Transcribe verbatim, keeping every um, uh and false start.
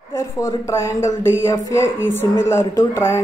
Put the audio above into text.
Therefore, triangle D F A is similar to triangle.